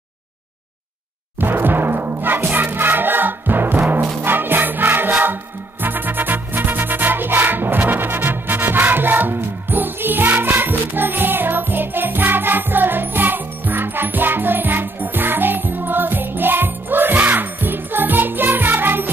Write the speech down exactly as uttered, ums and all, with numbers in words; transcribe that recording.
Capitan Carlo, Capitan Carlo, Capitan Carlo, un pirata tutto nero che per strada solo c'è, ha cambiato in astronave il suo velier. Urrà! Il suo vecchio è una bandiera.